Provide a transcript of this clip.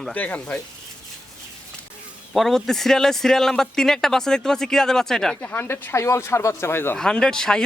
দেখান ভাই। পরবর্তী সিরিয়ালে সিরিয়াল নাম্বার 3 একটা বাচ্চা দেখতে পাচ্ছি, কি জাতের বাচ্চা এটা? একটা 100 সাহিওয়াল ষাঁড় বাচ্চা ভাইজান। 100।